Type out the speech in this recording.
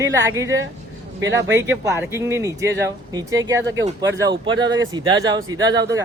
લાગી છે. પેલા ભાઈ કે પાર્કિંગ ની નીચે જાઓ, નીચે ગયા તો કે ઉપર જાઓ, ઉપર જાઓ તો કે સીધા જાઓ, સીધા જાઓ તો કે.